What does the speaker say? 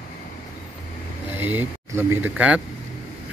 Baik, lebih dekat.